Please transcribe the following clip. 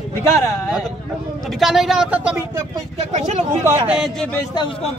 बिका रहा है। तो बिका नहीं रहा था तभी कैसे लोग कहते हैं जो बेचता है उसको हम।